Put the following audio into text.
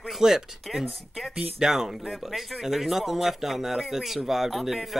Clipped and beat down Goombas. And there's nothing left on that if it survived and didn't.